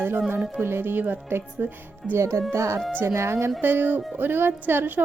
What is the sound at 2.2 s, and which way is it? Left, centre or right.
Speech, right.